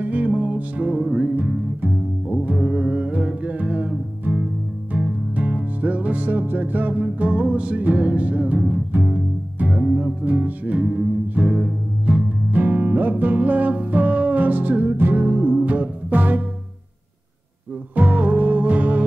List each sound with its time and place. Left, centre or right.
0.0 s music: right
1.0 s music: centre
2.2 s music: right
2.5 s music: centre; by 4.5 s right
4.9 s music: right
8.5 s music: centre
9.0 s music: right
17.9 s music: right